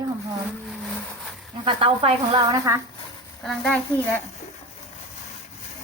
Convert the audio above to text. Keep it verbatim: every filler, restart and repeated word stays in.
หอมๆนี่ค่ะเตาไฟของเรานะคะ กำลังได้ที่แล้ว